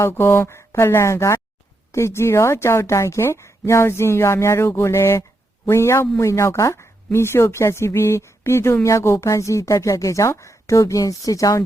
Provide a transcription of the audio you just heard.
က်ကုန်းဖလန်ကတိကြီးတော်ကြောက်တိုင်ခင်ညောင်စင်ရွာများတို့ကိုလည်းဝင်ရောက်မှွေနောက်ကမိရှို့ဖျက်ဆီးပြီးပြည်သူများကိုဖမ်းဆီးတပ်ဖြတ်ခဲ့ကြောင်းထို့ပြင်စစ်ကြောင်း။